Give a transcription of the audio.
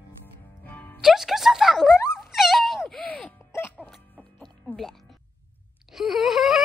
Just because of that little thing! Bleh.